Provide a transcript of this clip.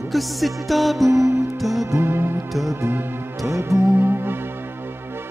Que c'est tabou, tabou, tabou, tabou.